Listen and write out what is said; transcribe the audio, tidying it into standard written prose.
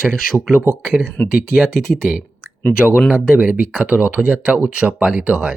শুক্লপক্ষের দ্বিতীয়া তিথিতে জগন্নাথ দেবের বিখ্যাত রথযাত্রা উৎসব পালিত হয়।